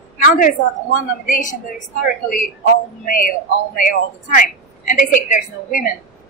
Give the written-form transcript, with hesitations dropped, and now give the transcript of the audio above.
Now there's one nomination, but historically all male, all male all the time. And they say there's no women.